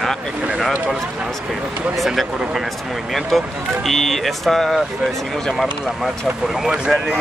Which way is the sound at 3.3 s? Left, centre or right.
Centre.